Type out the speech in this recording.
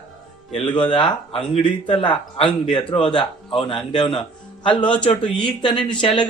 ಎಲ್ಗೋದ? ಅಂಗಡಿ ಇತ್ತಲ್ಲ, ಅಂಗಡಿ ಹತ್ರ ಹೋದ. ಅವನ ಅಂಗಡಿ ಅವನು, ಅಲ್ಲೋ ಚೋಟು, ಈಗ ತಾನೇ ನೀನ್ ಶಾಲೆಗೆ.